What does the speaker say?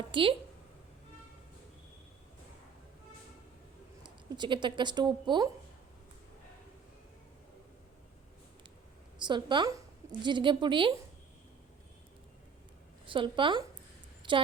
ಅಕ್ಕಿ, ರುಚಿಗೆ ತಕ್ಕಷ್ಟು ಉಪ್ಪು, ಸ್ವಲ್ಪ ಜೀರಿಗೆ ಪುಡಿ, ಸ್ವಲ್ಪ.